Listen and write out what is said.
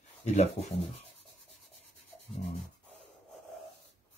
Et de la profondeur. Voilà.